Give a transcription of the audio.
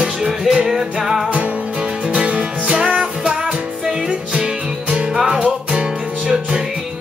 Your hair down, sapphire and faded jeans. I hope you get your dream.